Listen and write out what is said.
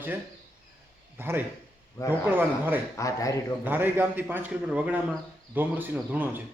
છે ધારઈ, ઢોકળવાનું ધારઈ. હા, ધારી ઢોકળા. ધારઈ ગામથી 5 કિલોમીટર વગડામાં ધોમઋષિનો ધૂણો છે.